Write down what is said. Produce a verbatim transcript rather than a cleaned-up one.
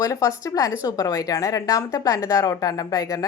അതുപോലെ first plant super white ആണ്. രണ്ടാമത്തെ പ്ലാന്റ് ഇതാ റോട്ടാൻഡം ടൈഗറിന്റെ.